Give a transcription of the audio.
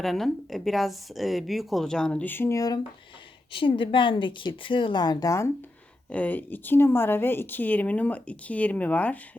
Biraz büyük olacağını düşünüyorum. Şimdi bendeki tığlardan 2 numara ve 2.20 var.